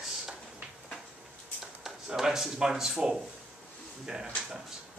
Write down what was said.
S. So S is minus 4 we get out of that.